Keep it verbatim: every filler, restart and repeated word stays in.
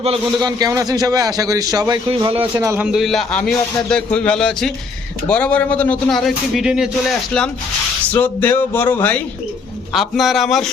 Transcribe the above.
বলো বন্ধুগণ, কেমন আছেন সবাই? আশা করি সবাই খুবই ভালো আছেন। আলহামদুলিল্লাহ, আমিও আপনাদের খুবই ভালো আছি। বরাবরের মতো নতুন আরও একটি ভিডিও নিয়ে চলে আসলাম। শ্রদ্ধেয় বড় ভাই, আপনার আমার।